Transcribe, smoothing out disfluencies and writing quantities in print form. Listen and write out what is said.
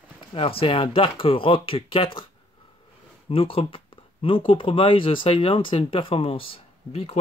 Alors c'est un Dark Rock 4, No Compromise, Silence and Performance. Be.